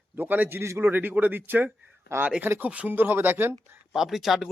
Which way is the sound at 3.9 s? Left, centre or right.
Centre.